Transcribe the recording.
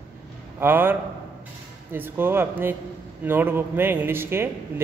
और इसको अपने नोटबुक में इंग्लिश के।